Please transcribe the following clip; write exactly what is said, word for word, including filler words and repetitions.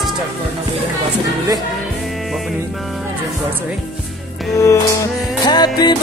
Start गर्न गइरहनु भएको छ दिदीले, म पनि जोइन गर्छु है। ह्याप्पी।